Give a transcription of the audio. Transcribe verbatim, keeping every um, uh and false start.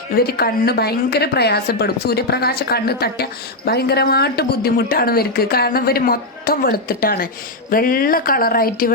ഇവർ കണ്ണ് ഭയങ്കര പ്രയാസപ്പെടും. സൂര്യപ്രകാശം കണ്ണ് തട്ടിയാൽ ഭയങ്കരമായിട്ട് ബുദ്ധിമുട്ടാണ് ഇവർക്ക്. കാരണം ഇവർ മൊത്തം വെളുത്തിട്ടാണ്, വെള്ള കളറായിട്ട്.